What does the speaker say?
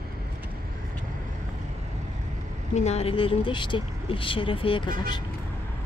Minarelerinde işte ilk şerefeye kadar.